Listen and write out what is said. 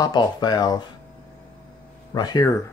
Pop-off valve right here.